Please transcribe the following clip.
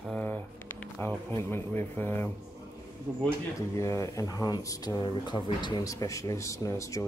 Our appointment with the enhanced recovery team specialist, Nurse Joy.